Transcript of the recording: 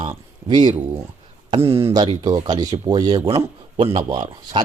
వీరు అందరితో కలిసిపోయే గుణం ఉన్నవారు.